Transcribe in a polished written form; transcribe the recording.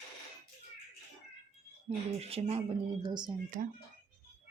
ನೋಡಿ ಎಷ್ಟು ಚೆನ್ನಾಗಿ ಬಂದಿದೆ ದೋಸೆ ಅಂತ.